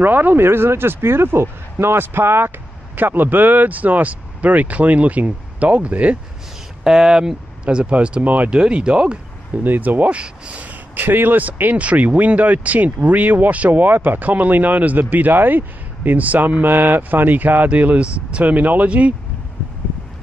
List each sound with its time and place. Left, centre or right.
0.0 s speech: right
6.8 s speech: centre; by 8.5 s right
8.5 s speech: centre
9.6 s speech: right
11.0 s speech: right
11.7 s speech: right